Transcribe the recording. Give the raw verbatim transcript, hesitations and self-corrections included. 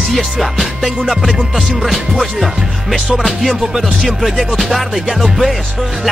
Siesta. Tengo una pregunta sin respuesta. Me sobra tiempo, pero siempre llego tarde, ya lo ves. La